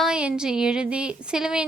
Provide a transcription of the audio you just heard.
என்று எழுதி சிலுவை.